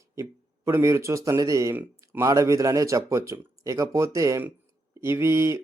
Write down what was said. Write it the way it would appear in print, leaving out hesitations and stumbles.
ఇప్పుడు మీరు చూస్తున్నది మాడవీధులు అనే చెప్పొచ్చు. ఇకపోతే ఇవి.